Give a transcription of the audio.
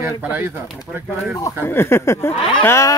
El paraíso, por aquí van a ir buscando.